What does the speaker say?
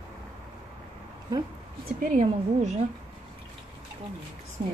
Да? Теперь я могу уже снять.